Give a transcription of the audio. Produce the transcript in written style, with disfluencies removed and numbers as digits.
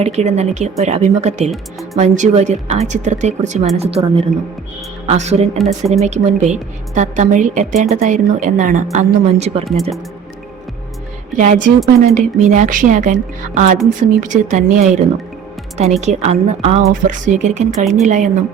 അടുക്കിടെ നൽകിയ ഒരു അഭിമുഖത്തിൽ മഞ്ജു വാര്യർ ആ ചിത്രത്തെക്കുറിച്ച് മനസ്സ് തുറന്നിരുന്നു. അസുരൻ എന്ന സിനിമയ്ക്ക് മുൻപേ തമിഴിൽ എത്തേണ്ടതായിരുന്നു എന്നാണ് അന്ന് മഞ്ജു പറഞ്ഞത്. രാജീവ് മേനോന്റെ മീനാക്ഷിയാകാൻ ആദ്യം സമീപിച്ചത് തന്നെയായിരുന്നു. തനിക്ക് അന്ന് ആ ഓഫർ സ്വീകരിക്കാൻ കഴിഞ്ഞില്ല എന്നും.